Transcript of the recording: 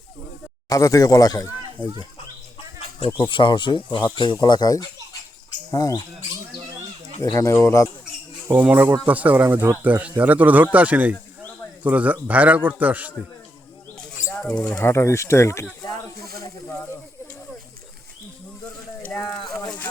হাতে থেকে কলা খায়, এই যে ও খুব সাহসী, ও হাত থেকে কলা খায়। হ্যাঁ, এখানে ও রাত ও মনে করতেছে ওরা আমি ধরতে আসছি। আরে তোরা ধরতে আসি নেই, তোরা ভাইরাল করতে আসছি। ওর হাঁটার স্টাইল কি!